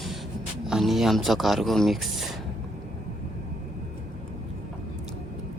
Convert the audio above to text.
आणि आमचा cargo mix.